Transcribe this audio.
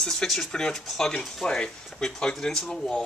This fixture is pretty much plug and play. We plugged it into the wall.